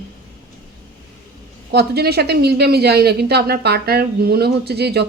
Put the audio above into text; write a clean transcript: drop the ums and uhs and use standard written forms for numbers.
কতজনের সাথে মিলবে আমি জানি না, কিন্তু আপনার পার্টনার মনে হচ্ছে যে।